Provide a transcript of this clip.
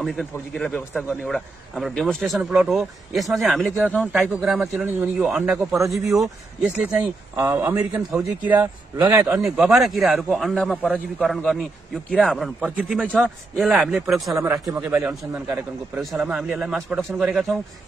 American फौजी किरालाई व्यवस्था गर्ने एउटा हाम्रो डेमोन्स्ट्रेसन प्लट हो। यसमा चाहिँ हामीले के गर्छौँ, टाइकोग्रामा चेलोनिस भन्ने यो अन्डाको परजीवी हो। यसले चाहिँ अमेरिकन फौजी किरा लगायत अन्य गवारा किराहरूको अन्डामा परजीवीकरण गर्ने यो किरा हाम्रो प्रकृतिमै छ। यसलाई हामीले प्रयोगशालामा राष्ट्रिय मकै बाली अनुसन्धान कार्यक्रमको प्रयोगशालामा हामीले यसलाई मास प्रोडक्सन गरेका छौँ।